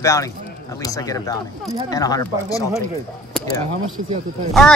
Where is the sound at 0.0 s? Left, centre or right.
Centre.